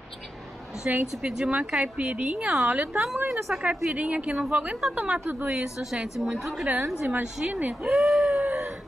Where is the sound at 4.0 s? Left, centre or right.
Centre.